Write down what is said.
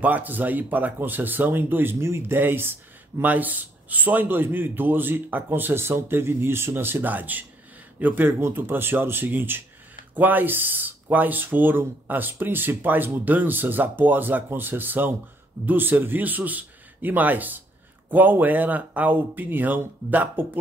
Debates aí para a concessão em 2010, mas só em 2012 a concessão teve início na cidade. Eu pergunto para a senhora o seguinte: quais foram as principais mudanças após a concessão dos serviços e mais, qual era a opinião da população?